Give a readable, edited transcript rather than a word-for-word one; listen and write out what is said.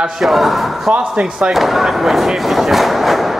Show, costing Sycho the Heavyweight Championship.